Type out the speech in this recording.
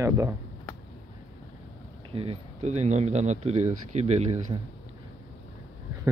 Adal. Que tudo em nome da natureza, que beleza.